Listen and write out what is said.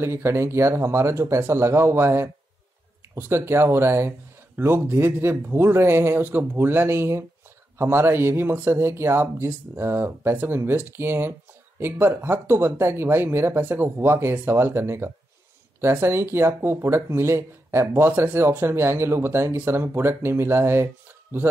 लेके खड़े हैं कि यार हमारा जो पैसा लगा हुआ है उसका क्या हो रहा है। लोग धीरे धीरे भूल रहे हैं, उसको भूलना नहीं है। हमारा ये भी मकसद है कि आप जिस पैसे को इन्वेस्ट किए हैं, एक बार हक तो बनता है कि भाई मेरा पैसा को हुआ क्या है, सवाल करने का। तो ऐसा नहीं कि आपको प्रोडक्ट मिले, बहुत सारे ऐसे ऑप्शन भी आएंगे, लोग बताएंगे कि सर हमें प्रोडक्ट नहीं मिला है। दूसरा।